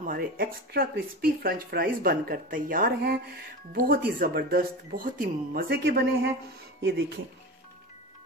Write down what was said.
हमारे extra crispy French fries बनकर तैयार हैं। बहुत ही ज़बरदस्त, बहुत ही मज़े के बने हैं। ये देखें।